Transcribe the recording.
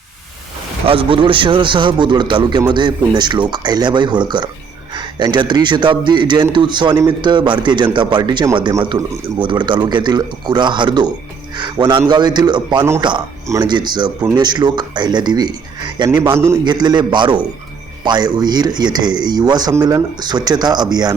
आज बोदवड शहरासह बोदवड तालुक्यामध्ये पुण्यश्लोक अहिल्याबाई होळकर यांच्या त्रिशताब्दी जयंती उत्सवानिमित्त भारतीय जनता पार्टीच्या माध्यमातून बोदवड तालुक्यातील कुरा हरदो व नांदगाव येथील पानोटा म्हणजेच पुण्यश्लोक अहिल्यादेवी यांनी बांधून घेतलेले बारो पाय विहीर येथे युवा संमेलन, स्वच्छता अभियान.